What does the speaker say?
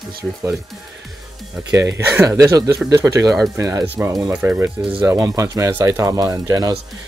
It's really funny. Okay, this particular art print is one of my favorites. This is One Punch Man, Saitama, and Genos.